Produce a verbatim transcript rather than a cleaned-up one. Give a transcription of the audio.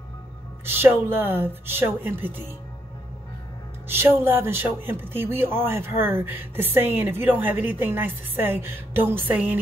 Show love, show empathy. Show love and show empathy. We all have heard the saying, if you don't have anything nice to say, don't say anything.